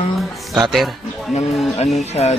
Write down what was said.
Cutter. Ng ano sa